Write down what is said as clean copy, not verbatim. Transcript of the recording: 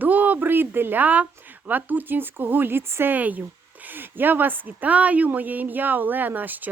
Добрий для Ватутінського ліцею. Я вас вітаю, моє ім'я Олена.